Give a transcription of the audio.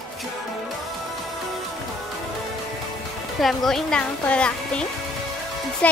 So I'm going down for rafting. It's